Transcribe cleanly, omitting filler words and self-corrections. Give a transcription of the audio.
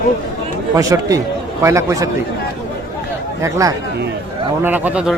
65? কয় লাখ 65? 1 লাখ। আর ওনারা কত ধরে?